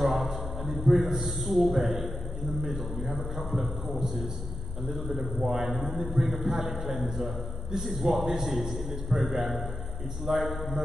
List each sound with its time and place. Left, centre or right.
0.0 s a man's voice: centre